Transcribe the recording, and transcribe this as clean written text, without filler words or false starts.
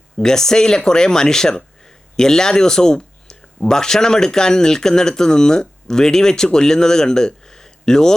ഗസയിലെ കുറേ മനുഷ്യർ എല്ലാ ദിവസവും ഭക്ഷണമെടുക്കാൻ നിൽക്കുന്നിടത്ത് നിന്ന് വെടിവെച്ച് കൊല്ലുന്നത് കണ്ട് ലോക.